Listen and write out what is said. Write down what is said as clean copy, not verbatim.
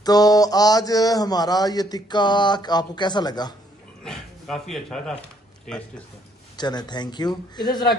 तो आज हमारा ये टिक्का आपको कैसा लगा? काफी अच्छा था टेस्ट इसका। चलें, thank you. इधर जरा।